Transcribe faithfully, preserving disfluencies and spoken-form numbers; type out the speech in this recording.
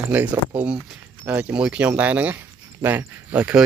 នៅស្រុកភូមិជាមួយខ្ញុំដែរហ្នឹងណាបាទដោយឃើញ។